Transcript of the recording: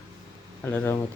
Hello.